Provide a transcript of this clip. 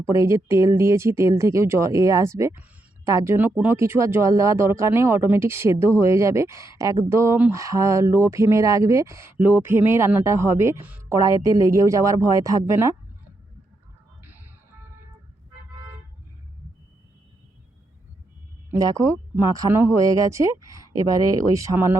তারপরে এই যে তেল দিয়েছি, তেল থেকেও জল আসবে, তার জন্য কোনো কিছু আর জল দেওয়ার দরকার নেই, অটোমেটিক সেদ্ধ হয়ে যাবে। একদম লো ফ্লেমে রাখবে, লো ফ্লেমে রান্নাটা হবে, কড়াইতে লেগেও যাওয়ার ভয় থাকবে না। দেখো মাখানো হয়ে গেছে। এবারে ওই সামান্য।